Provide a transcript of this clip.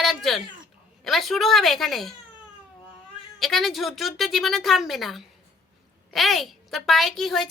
একজন। এবার শুরু হবে এখানে। এখানে যুদ্ধ জীবনে থামবে না। এই তোর পায়ে কি হয়েছে?